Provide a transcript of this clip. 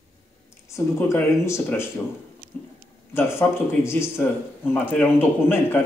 Sunt lucruri care nu se prea știu, dar faptul că există un material, un document care